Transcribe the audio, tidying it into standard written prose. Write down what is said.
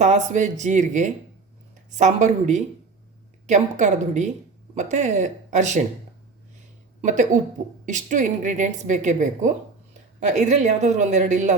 ಸಾಸಿವೆ, ಜೀರಿಗೆ, ಸಾಂಬಾರು ಹುಡಿ, ಕೆಂಪು ಖಾರದ ಹುಡಿ ಮತ್ತು ಅರಿಶಿಣ ಮತ್ತು ಉಪ್ಪು, ಇಷ್ಟು ಇಂಗ್ರೀಡಿಯೆಂಟ್ಸ್ ಬೇಕೇ ಬೇಕು. ಇದರಲ್ಲಿ ಯಾವುದಾದ್ರು ಒಂದೆರಡು ಇಲ್ಲ.